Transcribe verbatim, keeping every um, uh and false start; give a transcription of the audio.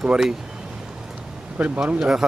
اک واری اک واری باہروں جا۔